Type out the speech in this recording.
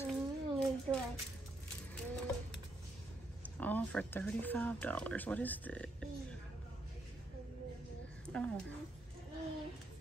All for $35. What is this? Oh.